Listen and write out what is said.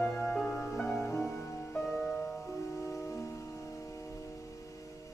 (no speech)